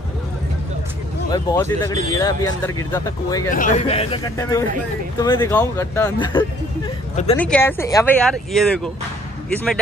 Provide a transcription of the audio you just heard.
भाई बहुत ही तगड़ी भीड़ है, अभी अंदर गिर जाता कुएं के अंदर। तुम्हें दिखाऊं गड्ढा अंदर, पता नहीं कैसे। अबे यार ये देखो इसमें।